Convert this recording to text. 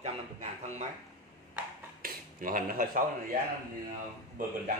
150.000 thân máy. Ngoại hình nó hơi xấu nên giá nó bình dân.